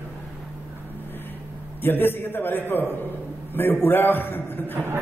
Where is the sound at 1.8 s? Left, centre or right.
Left.